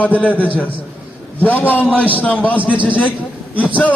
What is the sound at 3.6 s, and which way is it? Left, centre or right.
Speech, left.